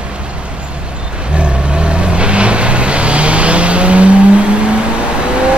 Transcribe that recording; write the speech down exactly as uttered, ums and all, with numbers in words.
(no speech)